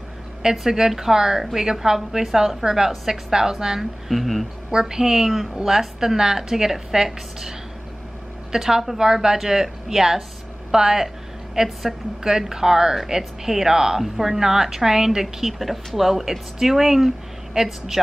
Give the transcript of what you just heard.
It's a good car. We could probably sell it for about $6,000. We're paying less than that to get it fixed. The top of our budget, yes, but it's a good car. It's paid off. We're not trying to keep it afloat. It's doing its job.